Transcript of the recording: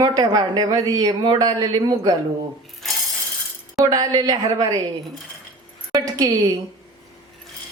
मोठ्या भांड्यामध्ये मोड आलेले मूग घालू, मोड आलेले हरभरे, मटकी.